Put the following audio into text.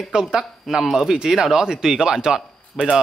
Công tắc nằm ở vị trí nào đó thì tùy các bạn chọn. Bây giờ.